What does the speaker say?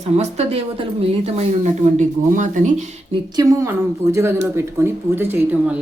సమస్త దేవతలు మిళితమైన ఉన్నటువంటి గోమాతని నిత్యము మనం పూజ గదిలో పెట్టుకొని పూజ చేయటం వల్ల.